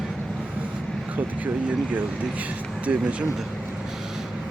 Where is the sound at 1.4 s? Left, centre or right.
Right.